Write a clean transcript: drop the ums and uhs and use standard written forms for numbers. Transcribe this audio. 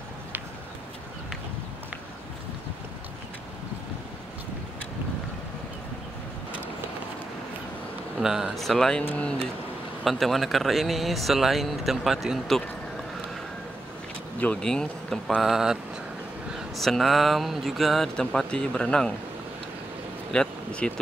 Nah, selain di Pantai Manakarra ini, selain ditempati untuk jogging, tempat senam, juga ditempati berenang. Lihat di situ.